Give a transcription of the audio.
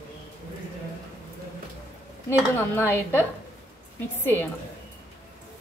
ഇനി ഇത് നന്നായിട്ട് മിക്സ് ചെയ്യണം.